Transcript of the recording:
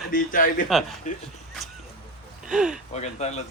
ดีใจเลย ว่ากันสั้นละ